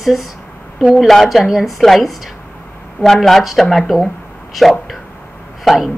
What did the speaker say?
This is 2 large onions sliced, 1 large tomato chopped fine.